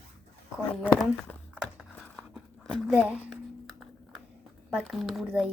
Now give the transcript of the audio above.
Koyuyorum. Ve bakın burada.